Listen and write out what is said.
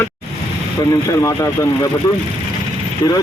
2 నిమిషాలు మాట్లాడుతాను కాబట్టి ఈరోజు.